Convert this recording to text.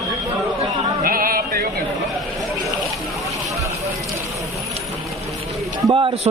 1200.